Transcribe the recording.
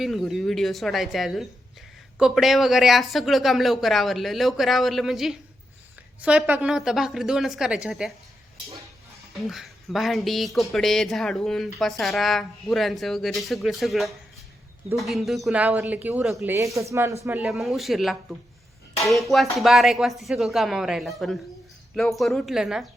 बिनगुरी video सोडायचा आहे अजून. कपडे वगैरे आज सगळं काम लवकर आवरलं. लवकर आवरलं म्हणजे स्वयंपाक नव्हता, भाकरी दोनच करायच्या होत्या. भांडी, कपडे झाडून, पसारा, गुरांचं वगैरे सगळं सगळं दोघीं दुखून आवरलं की उरकलं. एकच माणूस म्हणल्या मग उशीर लागतो. 1 वाजती, 12-1 वाजती सगळं काम आवरायला. पण लवकर उठलं ना.